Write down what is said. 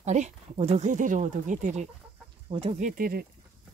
あれ、おどけてる、おどけてる。おどけてる。